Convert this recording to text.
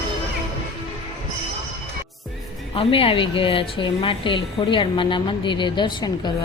અમે આવી ગયા છે માટેલ ખોડિયારમાંના મંદિરે દર્શન કરવા.